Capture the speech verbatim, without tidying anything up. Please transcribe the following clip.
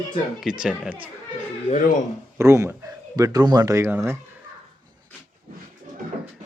Kitchen. Room. Room, bedroom ആട്ടോ ഈ കാണുന്നത്.